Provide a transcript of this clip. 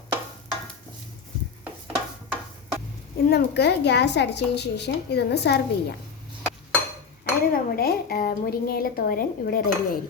ഇനി നമുക്ക് ഗ്യാസ് അടച്ചതിന് ശേഷം ഇതൊന്ന് സെർവ് ചെയ്യാം. അങ്ങനെ നമ്മുടെ മുരിങ്ങയില തോരൻ ഇവിടെ റെഡിയായി.